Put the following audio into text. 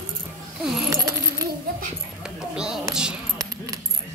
Bench.